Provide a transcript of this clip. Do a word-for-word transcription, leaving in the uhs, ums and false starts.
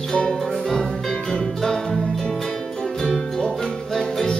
For a mighty good time. For bootleg.